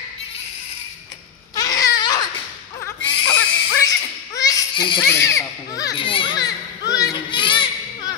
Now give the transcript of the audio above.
उन कपड़े को साफ करने।